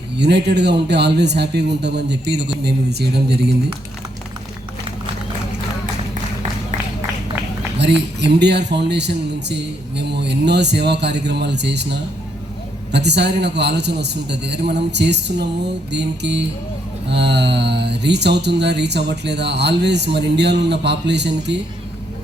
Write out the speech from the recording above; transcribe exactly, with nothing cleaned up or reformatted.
యునైటెడ్గా ఉంటే ఆల్వేస్ హ్యాపీగా ఉంటామని చెప్పి ఇది ఒక మేము ఇది చేయడం జరిగింది. మరి ఎండిఆర్ ఫౌండేషన్ నుంచి మేము ఎన్నో సేవా కార్యక్రమాలు చేసినా ప్రతిసారి నాకు ఆలోచన వస్తుంటుంది, అరే మనం చేస్తున్నాము, దీనికి రీచ్ అవుతుందా, రీచ్ అవ్వట్లేదా? ఆల్వేస్ మన ఇండియాలో ఉన్న పాపులేషన్కి.